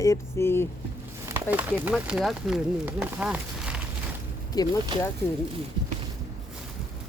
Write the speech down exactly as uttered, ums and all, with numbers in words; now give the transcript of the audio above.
FC ไปเก็บมะเขือคืนอีกนะคะ เก็บมะเขือคืนอีก